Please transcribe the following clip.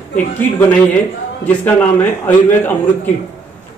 एक किट बनाई है जिसका नाम है आयुर्वेद अमृत किट।